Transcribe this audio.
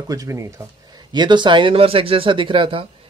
कुछ भी नहीं था। ये तो sine inverse x जैसा दिख रहा था।